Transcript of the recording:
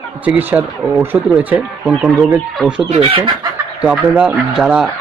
চিকিৎসার ওষুধ রয়েছে, কোন কোন রোগের ওষুধ রয়েছে। তো আপনারা যারা